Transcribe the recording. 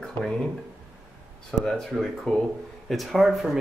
Cleaned, so that's really cool. It's hard for me.